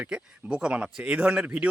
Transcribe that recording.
বোকা বানাচ্ছে। এই ধরনের ভিডিও।